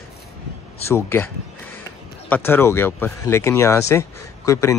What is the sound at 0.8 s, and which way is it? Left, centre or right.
Speech, centre.